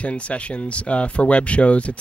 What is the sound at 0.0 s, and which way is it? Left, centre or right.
Speech, left.